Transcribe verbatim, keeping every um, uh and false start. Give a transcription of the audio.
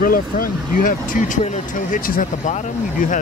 Grill up front, you do have two trailer tow hitches at the bottom. You do have